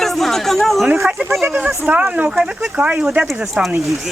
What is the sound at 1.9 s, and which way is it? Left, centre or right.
A woman's voice, centre.